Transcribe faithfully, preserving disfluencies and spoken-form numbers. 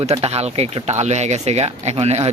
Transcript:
কবুতরটা হালকা একটু টাল হয়ে গেছে গা এখন।